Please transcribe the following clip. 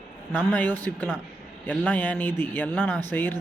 நம்ம யோசிக்கலாம், எல்லாம் என் நீதி, எல்லாம் நான் செய்கிறது.